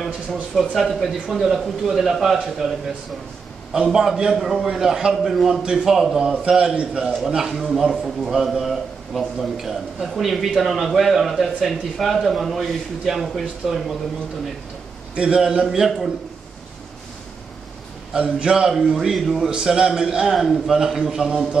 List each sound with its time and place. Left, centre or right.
0.6 s a man's voice: centre
3.7 s a man's voice: centre
7.2 s a man's voice: centre
15.1 s a man's voice: centre
18.1 s a man's voice: centre
19.5 s a man's voice: centre
20.3 s a man's voice: centre